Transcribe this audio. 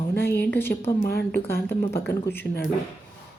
అవునా, ఏంటో చెప్పమ్మా అంటూ కాంతమ్మ పక్కన కూర్చున్నాడు.